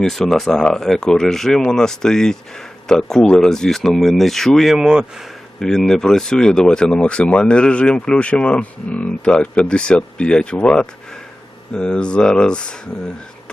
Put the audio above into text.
У нас, ага, екорежим у нас стоїть. Так, кулера, звісно, ми не чуємо. Він не працює. Давайте на максимальний режим включимо. Так, 55 Вт. Зараз.